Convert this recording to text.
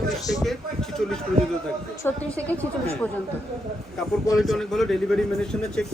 থেকে 46 পর্যন্ত থাকবে। 36 থেকে 46 পর্যন্ত। কাপড় কোয়ালিটি অনেক ভালো, ডেলিভারি ম্যানের সামনে চেক।